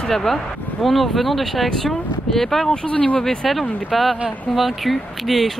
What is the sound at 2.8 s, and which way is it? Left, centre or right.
Speech, left.